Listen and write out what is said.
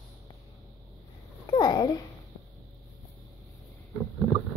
Good.